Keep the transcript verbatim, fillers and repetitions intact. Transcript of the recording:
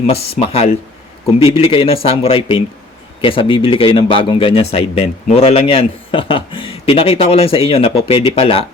Mas mahal kung bibili kayo ng Samurai Paint kaysa bibili kayo ng bagong ganyan side vent. Mura lang yan. Pinakita ko lang sa inyo na po pwede pala.